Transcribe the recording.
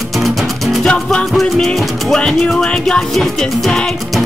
Don't fuck with me when you ain't got shit to say.